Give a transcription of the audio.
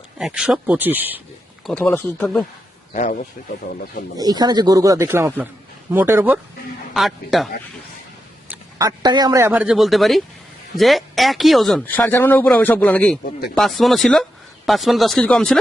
125। কথা বলার সুযোগ থাকবে? হ্যাঁ, অবশ্যই কথা বলার সম্মান। এখানে যে গরুগুলো দেখলাম আপনার মোটের উপর আটটা, আটটাকে আমরা অ্যাভারেজে বলতে পারি যে একই ওজন, 4.5 মনের উপর হবে সবগুলো নাকি? 5 মনও ছিল, 5 মন 10 কেজি কম ছিল।